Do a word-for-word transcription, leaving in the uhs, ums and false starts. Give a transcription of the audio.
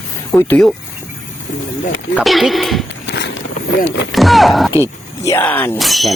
Uy, tuyo. Cupcake. Yan. Cake. Yan. Yan.